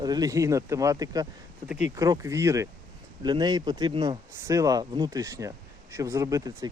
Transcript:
Релігійна тематика, це такий крок віри. Для неї потрібна сила внутрішня, щоб зробити цей.